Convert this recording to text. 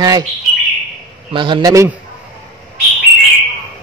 2, màn hình 5 inch.